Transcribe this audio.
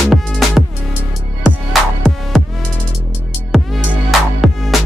(no speech)